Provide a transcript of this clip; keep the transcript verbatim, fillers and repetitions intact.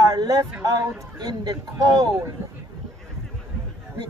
Are left out in the cold.